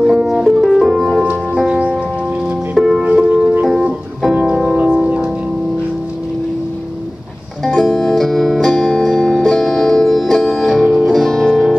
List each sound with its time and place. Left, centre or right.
0.0 s music: centre
1.2 s music: centre
2.7 s music: centre
3.1 s music: right
4.7 s music: centre
7.6 s music: centre